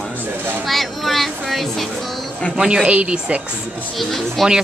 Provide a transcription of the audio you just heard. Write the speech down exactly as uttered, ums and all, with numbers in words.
When, when I'm thirty-six old. When you're eighty-six. eighty-six. When you're